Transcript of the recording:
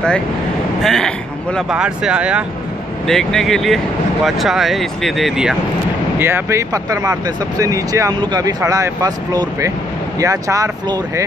है। हम बोला बाहर से आया देखने के लिए, वो अच्छा है इसलिए दे दिया। यहाँ पे ही पत्थर मारते हैं। सबसे नीचे हम लोग अभी खड़ा है फर्स्ट फ्लोर पे, यहाँ 4 फ्लोर है।